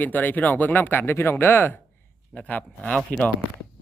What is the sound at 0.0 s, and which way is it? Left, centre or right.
Speech, left.